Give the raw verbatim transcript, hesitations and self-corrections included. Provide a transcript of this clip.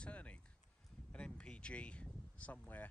Turning an M P G somewhere.